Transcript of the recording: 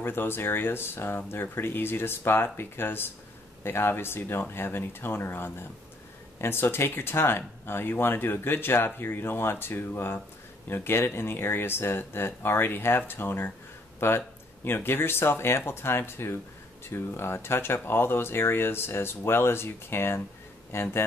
Over those areas, they're pretty easy to spot because they obviously don't have any toner on them. And so take your time. You want to do a good job here. You don't want to get it in the areas that already have toner, but give yourself ample time to touch up all those areas as well as you can, and then